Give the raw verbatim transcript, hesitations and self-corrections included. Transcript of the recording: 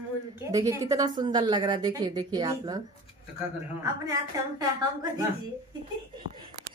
देखिए कितना सुंदर लग रहा है, देखिए देखिए आप लोग। तो क्या करें हम? अपने हाथ हमको दीजिए।